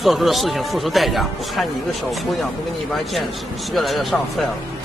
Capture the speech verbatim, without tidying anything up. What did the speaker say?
做出的事情付出代价。我看你一个小姑娘，不跟你一般见识，你是越来越上菜了。